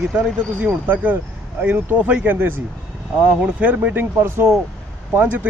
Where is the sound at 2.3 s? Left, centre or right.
Right.